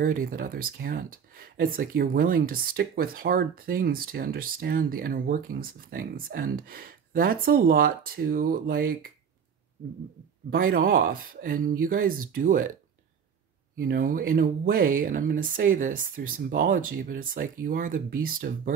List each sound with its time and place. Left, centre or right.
0.0 s speech: right
10.5 s speech: right
13.7 s speech: right